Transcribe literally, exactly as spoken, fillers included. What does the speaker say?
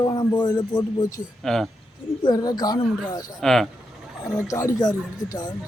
போயில போட்டு போச்சு. ஆ. திருப்பி வர்ற காண முடியா சார். ஆ. அதை தாடிக்காரர் எடுத்துட்டாங்க.